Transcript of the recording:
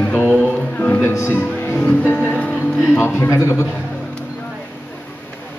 都很任性。好，撇开这个不谈。